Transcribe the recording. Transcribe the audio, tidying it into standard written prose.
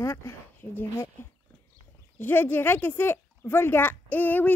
Je dirais que c'est Volga. Et oui,